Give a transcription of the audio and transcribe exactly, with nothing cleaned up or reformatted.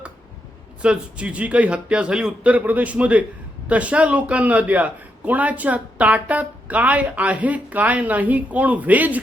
ची जी काही हत्या झाली उत्तर प्रदेशमध्ये, तशा लोकांना द्या. कोणाच्या ताटात काय आहे, काय नाही, कोण व्हेज.